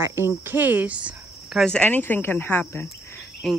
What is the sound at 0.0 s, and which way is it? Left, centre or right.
Speech, centre.